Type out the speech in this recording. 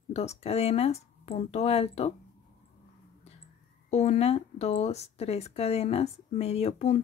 2 cadenas, punto alto, 1, 2, 3 cadenas, medio punto.